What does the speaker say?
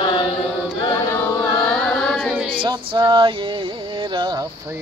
सचाएर आफै।